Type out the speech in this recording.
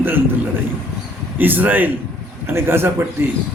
અંદર અંદર લડાઈઓ. ઇઝરાયલ અને ગાઝા પટ્ટી.